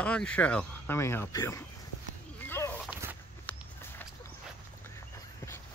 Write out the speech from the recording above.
Dog show. Let me help you.